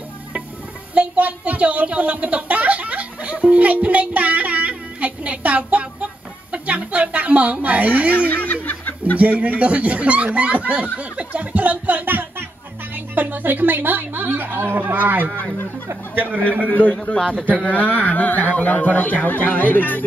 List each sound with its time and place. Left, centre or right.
0.9 s a sound: right
8.3 s snicker: left
9.2 s a woman's voice: right
16.6 s a man's voice: left